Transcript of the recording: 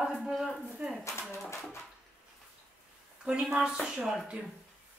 Con i Mars sciolti.